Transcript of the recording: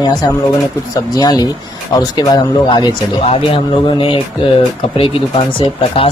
यहाँ से हम लोगों ने कुछ सब्जियां ली और उसके बाद हम लोग आगे चले। तो आगे हम लोगों ने एक कपड़े की दुकान से प्रकाश।